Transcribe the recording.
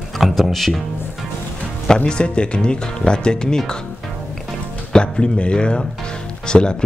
En tranchée. Parmi ces techniques, la technique la plus meilleure, c'est la plus